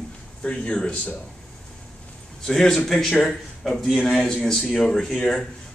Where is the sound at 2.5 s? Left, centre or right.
Centre.